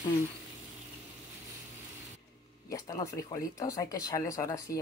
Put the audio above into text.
Ya están los frijolitos, hay que echarles ahora sí.